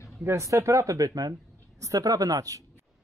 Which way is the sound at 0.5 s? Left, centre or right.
Right.